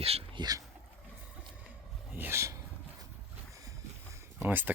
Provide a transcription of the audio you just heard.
Їж, їж. Їж. Ось.